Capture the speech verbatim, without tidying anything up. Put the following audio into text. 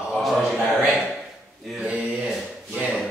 Oh, Jersey Direct. Yeah. Yeah, yeah, yeah.